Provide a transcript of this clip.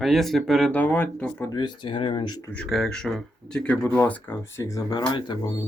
А якщо передавати, то по 200 гривень штучка. Якщо тільки, будь ласка, всіх забирайте, бо мені.